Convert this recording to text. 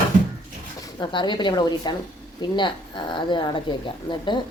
കറിവേപ്പില ഇവിടെ ഊരിയിട്ടാണ്. പിന്നെ അത് അടച്ച് വയ്ക്കാം. എന്നിട്ട്.